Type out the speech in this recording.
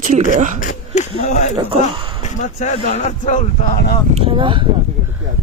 छिल गया। देखो। है ना।